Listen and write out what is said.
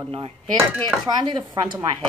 No. Here, try and do the front of my head.